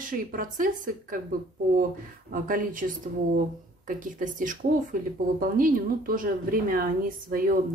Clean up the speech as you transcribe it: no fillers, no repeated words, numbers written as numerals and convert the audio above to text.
Большие процессы как бы по количеству каких-то стежков или по выполнению, но тоже время они свое